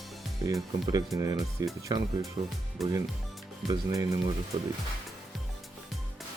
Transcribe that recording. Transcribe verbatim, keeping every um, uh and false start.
Він в комплекті, мабуть, з цією тачанкою йшов, бо він без неї не може ходити.